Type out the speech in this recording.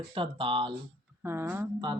একটা দাল। हाँ। তার।